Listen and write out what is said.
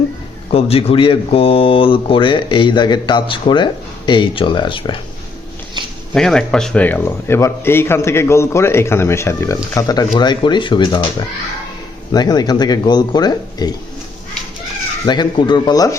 কবজি ঘুরিয়ে গোল করে এই দাগে টাচ করে এই চলে আসবে। দেখেন এক পাশ হয়ে গেল। এবার এইখান থেকে গোল করে এখানে মেশা দিবেন। খাতাটা ঘোরাই করি সুবিধা হবে। দেখেন এখান থেকে গোল করে এই দেখেন কুটোর পালার।